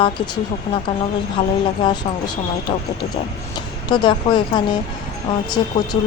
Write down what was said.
কিছুই হোক না কেন বেশ ভালোই লাগে, আর সঙ্গে সময়টাও কেটে যায়। তো দেখো এখানে হচ্ছে কচুর।